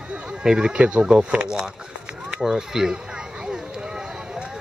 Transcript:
Maybe the kids will go for a walk or a few.